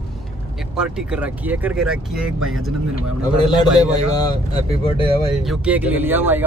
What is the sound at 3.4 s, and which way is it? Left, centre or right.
A man's voice, centre.